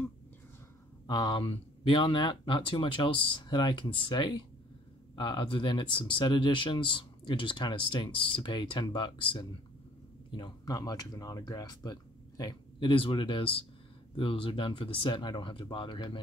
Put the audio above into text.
Beyond that, not too much else that I can say, other than it's some set editions. It just kind of stinks to pay 10 bucks and, you know, not much of an autograph, but hey, it is what it is. Those are done for the set, and I don't have to bother him.